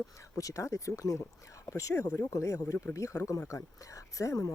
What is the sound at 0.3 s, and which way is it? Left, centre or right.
Speech, left.